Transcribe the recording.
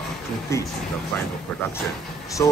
complete the final production. So.